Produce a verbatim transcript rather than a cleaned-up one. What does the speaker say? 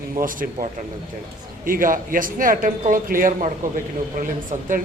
Most important ಅಂತೇಳಿ. ಈಗ ಎಷ್ಟನೇ ಅಟೆಂಪ್ಟ್ ಒಳಗೆ ಕ್ಲಿಯರ್ ಮಾಡ್ಕೋಬೇಕು ನೀವು ಪ್ರಿಲಿಮ್ಸ್ ಅಂತೇಳಿ.